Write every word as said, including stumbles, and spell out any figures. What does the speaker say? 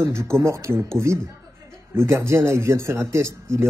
Du Comores qui ont le Covid. Le gardien, là, il vient de faire un test. Il est